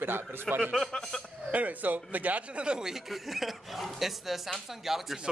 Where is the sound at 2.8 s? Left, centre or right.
Centre.